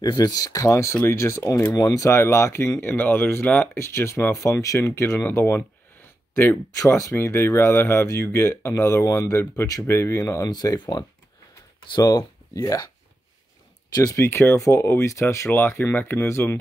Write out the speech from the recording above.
If it's constantly just only one side locking and the other's not, it's just malfunction. Get another one. They trust me, they rather have you get another one than put your baby in an unsafe one. So, yeah. Just be careful. Always test your locking mechanism.